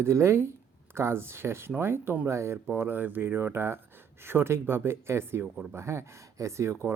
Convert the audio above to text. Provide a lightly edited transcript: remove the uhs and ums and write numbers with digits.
দিলেই কাজ শেষ নয়, তোমরা এরপর ওই ভিডিওটা সঠিকভাবে এসইও করবা। হ্যাঁ, এসইও।